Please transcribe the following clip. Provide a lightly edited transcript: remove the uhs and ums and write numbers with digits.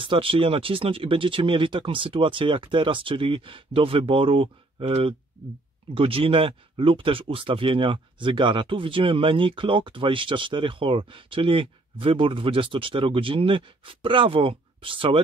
Wystarczy je nacisnąć i będziecie mieli taką sytuację jak teraz, czyli do wyboru godzinę lub też ustawienia zegara. Tu widzimy menu clock 24 hour, czyli wybór 24-godzinny. W prawo strzałeczką.